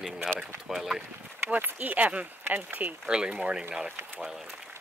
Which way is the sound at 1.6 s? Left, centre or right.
Right.